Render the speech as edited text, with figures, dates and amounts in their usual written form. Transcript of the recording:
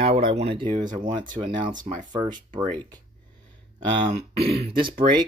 Now what I want to do is I want to announce my first break. This break